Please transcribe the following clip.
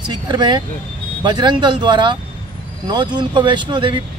सीकर में बजरंग दल द्वारा 9 जून को वैष्णो देवी।